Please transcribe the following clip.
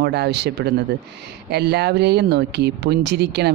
ആവശ്യപ്പെടുന്നത്. എല്ലാവരെയും നോക്കി പുഞ്ചിരിക്കണം.